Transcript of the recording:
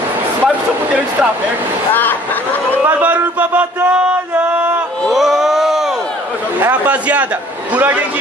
Vai pro seu puteiro de traveco. Faz barulho pra batalha! É, rapaziada, por ordem de